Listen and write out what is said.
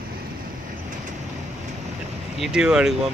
ETV వాడికి.